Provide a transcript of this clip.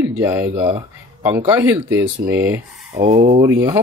जाएगा, पंखा हिलते इसमें। और यहाँ।